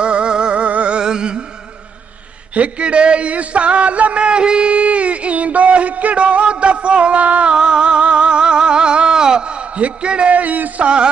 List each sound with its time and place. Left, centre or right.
0.0 s music: right
2.5 s a sound: right
7.5 s music: centre; by 10.9 s right